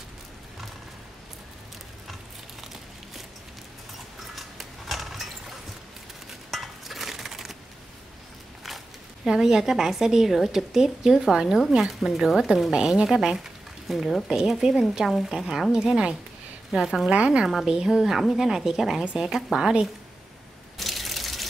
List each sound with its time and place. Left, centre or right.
4.4 s a sound: centre
6.5 s a sound: centre
9.2 s speech: centre
12.7 s speech: centre
17.1 s speech: right
17.5 s speech: centre
20.7 s crushing: centre